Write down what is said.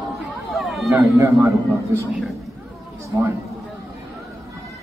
You know Michael love this one. It's mine.